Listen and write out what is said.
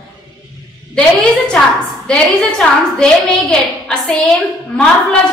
There is a chance they may get a same morphological.